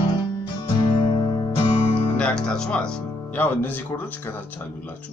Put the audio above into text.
እንዳያቅታችሁ ማለት ነው። ያው እነዚህ chord ኦች ከታች አሉላችሁ።